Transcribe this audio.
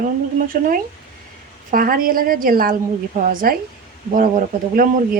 মুরগির মাংস নয়, পাহাড়ি এলাকায় যে লাল মুরগি পাওয়া যায়, বড় বড় কতগুলো মুরগি।